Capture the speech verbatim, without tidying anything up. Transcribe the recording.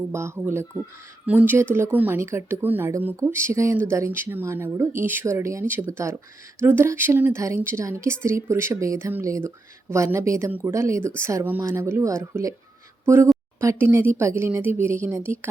బాహువులకు, ముంజేతులకు, మణికట్టుకు, నడుముకు, శిఖయందు ధరించిన మానవుడు ఈశ్వరుడే అని చెబుతారు. రుద్రాక్షలను ధరించడానికి స్త్రీ పురుష భేదం లేదు. వర్ణభేదం కూడా లేదు. సర్వమానవులు అర్హులే. పురుగు పట్టినది, పగిలినది, విరిగినది.